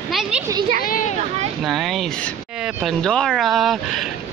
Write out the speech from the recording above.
Nein, nicht. Ich hab behalten. Nice. Pandora.